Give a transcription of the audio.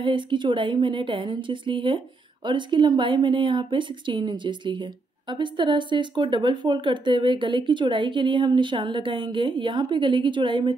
है। इसकी चौड़ाई मैंने 10 इंचेस ली है और इसकी लंबाई मैंने यहाँ पे 16 इंचेस ली है। अब इस तरह से इसको डबल फोल्ड करते हुए गले की चौड़ाई के लिए हम निशान लगाएंगे। यहाँ पे गले की चौड़ाई मैं